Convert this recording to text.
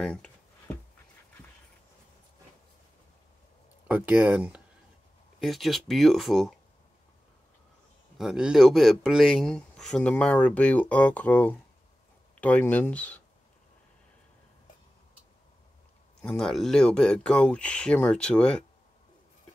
Again, it's just beautiful. That little bit of bling from the Marabu Arcol diamonds. And that little bit of gold shimmer to it.